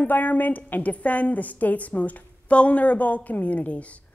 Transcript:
Environment and defend the state's most vulnerable communities.